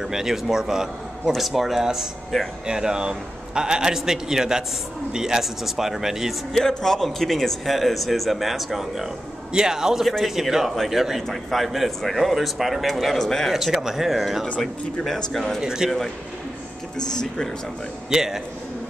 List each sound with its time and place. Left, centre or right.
0.0 s a man's voice: centre
6.5 s a man's voice: centre
10.0 s a man's voice: centre
13.5 s a man's voice: centre
15.6 s a man's voice: centre
17.1 s speech: centre
18.1 s a man's voice: centre